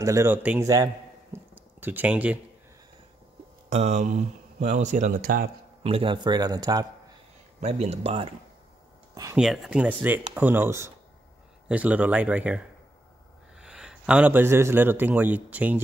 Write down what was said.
The little things that to change it. Well, I don't see it on the top. I'm looking for it on the top. Might be in the bottom. Yeah, I think that's it. Who knows? There's a little light right here. I don't know, but there's a little thing where you change.